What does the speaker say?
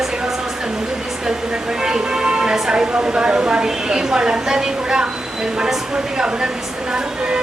సేవా సంస్థ ముందుకు తీసుకెళ్తున్నటువంటి మన సాయిబాబు గారు, వారి టీం వాళ్ళందరినీ కూడా నేను మనస్ఫూర్తిగా అభినందిస్తున్నాను.